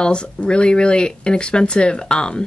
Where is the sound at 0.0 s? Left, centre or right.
Left.